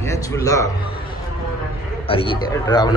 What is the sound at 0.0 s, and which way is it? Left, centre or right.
Speech, centre.